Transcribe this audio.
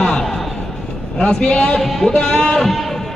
Разбег, удар!